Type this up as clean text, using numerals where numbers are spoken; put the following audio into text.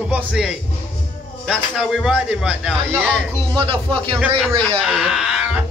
Courvoisier. That's how we're riding right now. And the Uncle motherfucking Ray Ray out here.